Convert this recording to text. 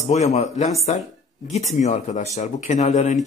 Boyama lensler gitmiyor arkadaşlar. Bu kenarlar hani.